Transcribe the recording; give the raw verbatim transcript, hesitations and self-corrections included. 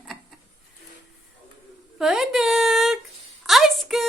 Fındık. Aşkım.